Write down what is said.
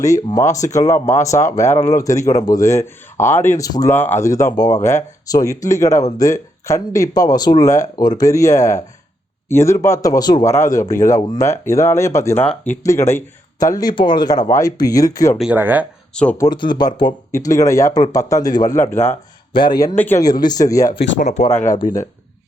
மாசுக்கெல்லாம் மாசாக வேற அளவு தெறிக்க விடும்போது ஆடியன்ஸ் ஃபுல்லாக அதுக்கு தான் போவாங்க. ஸோ இட்லி கடை வந்து கண்டிப்பாக வசூலில் ஒரு பெரிய எதிர்பார்த்த வசூல் வராது அப்படிங்கிறதா உண்மை. இதனாலேயே பார்த்தீங்கன்னா இட்லி கடை தள்ளி போகிறதுக்கான வாய்ப்பு இருக்குது அப்படிங்கிறாங்க. ஸோ பொறுத்து பார்ப்போம். இட்லி கடை ஏப்ரல் 10ஆம் தேதி வரல அப்படின்னா வேறு என்னைக்கு அவங்க ரிலீஸ் தேதியை ஃபிக்ஸ் பண்ண போகிறாங்க அப்படின்னு.